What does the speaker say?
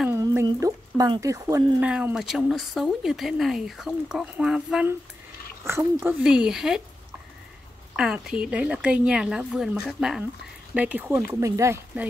Mình đúc bằng cái khuôn nào mà trông nó xấu như thế này, không có hoa văn, không có gì hết. À thì đấy là cây nhà lá vườn mà các bạn. Đây cái khuôn của mình đây. Đây.